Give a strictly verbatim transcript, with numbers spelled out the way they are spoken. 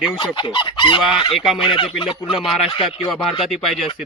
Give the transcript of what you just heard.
देऊ शकतो किंवा एका महिन्याचं पिल्लं पूर्ण महाराष्ट्रात किंवा भारतातही पाहिजे असतील.